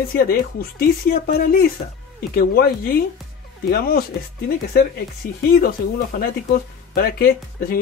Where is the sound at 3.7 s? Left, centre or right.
Left.